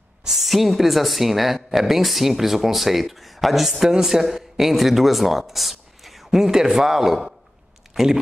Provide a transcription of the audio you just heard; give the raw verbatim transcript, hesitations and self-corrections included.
Simples assim, né? É bem simples o conceito. A distância entre duas notas. Um intervalo, ele